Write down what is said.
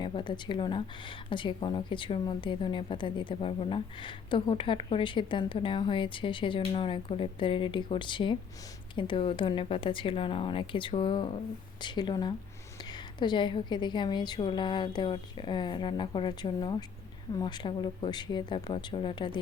পাতা ছিল না, আজকে কোনো কিছুর মধ্যে ধনিয়া পাতা দিতে পারবো না। তো হুটহাট করে সিদ্ধান্ত নেওয়া হয়েছে, সেজন্য অনেকগুলো ইফতারি রেডি করছি, কিন্তু ধনে পাতা ছিল না, অনেক কিছু ছিল না। তো যাই হোক, এদিকে আমি ছোলা দেওয়ার রান্না করার জন্য মশলাগুলো কষিয়ে তারপর ছোলাটা দিয়ে।